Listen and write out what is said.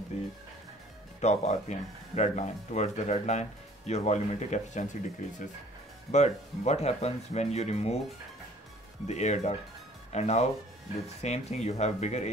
The top RPM, red line, towards the red line, your volumetric efficiency decreases. But what happens when you remove the air duct, and now the same thing, you have bigger